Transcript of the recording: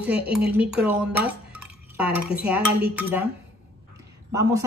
En el microondas para que se haga líquida. Vamos